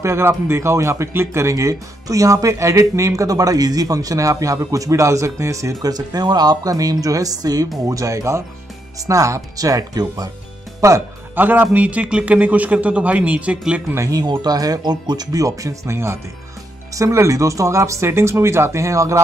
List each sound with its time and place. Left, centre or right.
0.0 s speech: right
7.9 s speech: right
10.8 s speech: right
11.3 s a man's voice: right
14.1 s speech: right